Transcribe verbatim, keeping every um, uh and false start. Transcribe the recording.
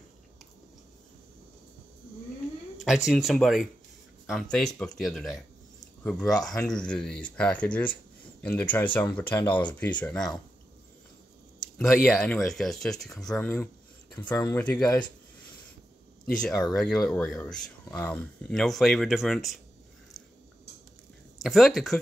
Mm-hmm. I seen somebody on Facebook the other day who brought hundreds of these packages, and they're trying to sell them for ten dollars a piece right now. But yeah, anyways, guys, just to confirm you, confirm with you guys, these are regular Oreos. Um, no flavor difference. I feel like the cookie